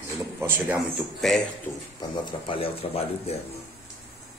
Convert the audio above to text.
Eu não posso chegar muito perto para não atrapalhar o trabalho dela.